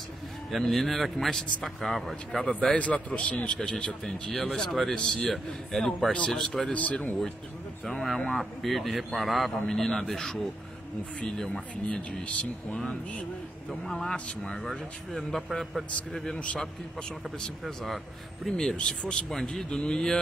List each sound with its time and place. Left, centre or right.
0.5 s speech: centre
2.7 s a man's voice: left
3.5 s speech: centre
6.7 s a man's voice: left
7.8 s speech: centre
12.7 s a man's voice: left
13.7 s speech: centre
14.1 s speech: centre
17.6 s speech: centre
18.8 s speech: centre